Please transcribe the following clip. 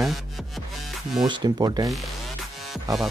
है, most important. अब आप।